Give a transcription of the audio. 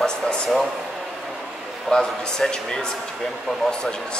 Capacitação, prazo de 7 meses que tivemos para nossos agentes.